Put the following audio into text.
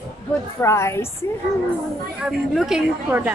Good price. I'm looking for that.